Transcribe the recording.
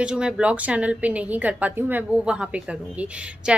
जो मैं blog channel पे नहीं कर पाती हूँ मैं वो वहाँ पे करूँगी।